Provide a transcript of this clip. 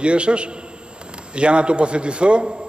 Σας για να τοποθετηθώ.